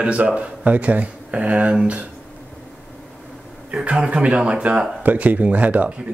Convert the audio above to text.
Head is up. Okay. And you're kind of coming down like that. But keeping the head up.